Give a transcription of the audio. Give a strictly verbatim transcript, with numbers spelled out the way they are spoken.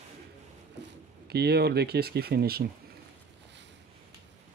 की है और देखिए इसकी फिनिशिंग।